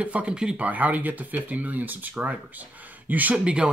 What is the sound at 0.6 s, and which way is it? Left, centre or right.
Speech, right.